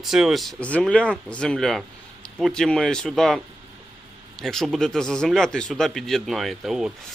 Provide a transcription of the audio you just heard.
Це ось земля, земля. Потім сюди, якщо будете заземляти, сюди під'єднаєте. От.